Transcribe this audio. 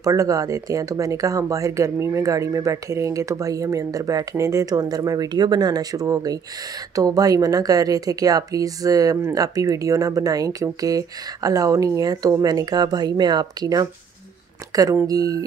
ऊपर लगा देते हैं। तो मैंने कहा हम बाहर गर्मी में गाड़ी में बैठे रहेंगे तो भाई हमें अंदर बैठने दे। तो अंदर मैं वीडियो बनाना शुरू हो गई। तो भाई मना कर रहे थे कि आप प्लीज़ आप ही वीडियो ना बनाएं क्योंकि अलाउ नहीं है। तो मैंने कहा भाई मैं आपकी ना करूँगी।